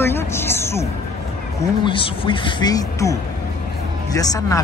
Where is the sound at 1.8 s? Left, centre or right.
Centre.